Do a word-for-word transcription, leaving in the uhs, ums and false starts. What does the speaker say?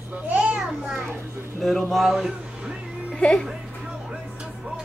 Little Molly. Little Molly.